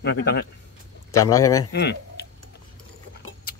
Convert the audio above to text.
มาพี่ตังฮะ จำแล้วใช่ไหม อืม